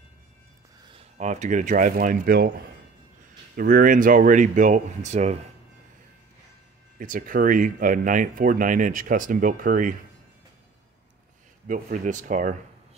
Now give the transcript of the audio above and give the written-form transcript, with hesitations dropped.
I'll have to get a driveline built. The rear end's already built. It's a Currie, a Ford 9-inch custom built Currie built for this car.